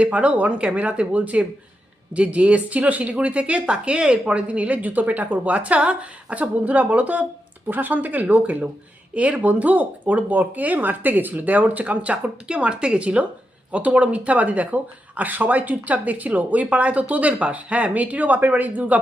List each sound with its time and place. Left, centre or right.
0.0 s speech: right